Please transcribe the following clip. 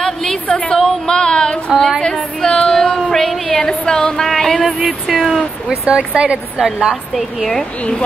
Love Lisa so much. Oh, Lisa is so pretty and so nice. I love you too. We're so excited. This is our last day here.